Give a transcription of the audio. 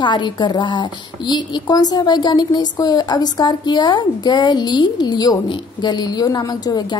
कार्य कर रहा है। ये कौन सा वैज्ञानिक ने इसको आविष्कार किया है? गैलीलियो ने। गैलीलियो नामक जो वैज्ञानिक।